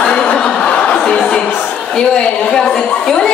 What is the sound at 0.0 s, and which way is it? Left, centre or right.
Chuckle, left.